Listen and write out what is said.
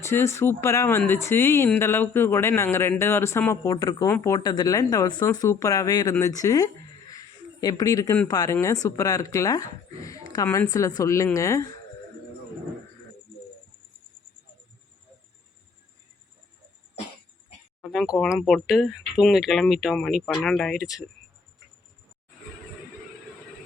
சூப்பராக வந்துச்சு. இந்த அளவுக்கு கூட நாங்கள் 2 வருஷமாக போட்டிருக்கோம், போட்டதில்லை. இந்த வருஷம் சூப்பராகவே இருந்துச்சு. எப்படி இருக்குன்னு பாருங்கள். சூப்பராக இருக்குல்ல? கமெண்ட்ஸில் சொல்லுங்கள். அதான் கோலம் போட்டு தூங்க கிளம்பிட்டோம். மணி 12 ஆயிடுச்சு.